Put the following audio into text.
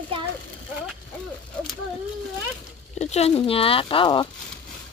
Cho nhà có.